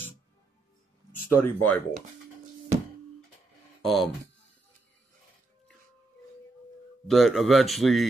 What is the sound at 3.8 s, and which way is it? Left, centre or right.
Speech, centre.